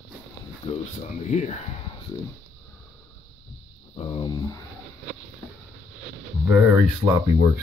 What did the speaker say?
It goes down to here. See? Very sloppy work.